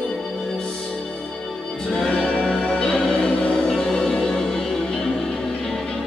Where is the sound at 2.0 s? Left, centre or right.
Centre.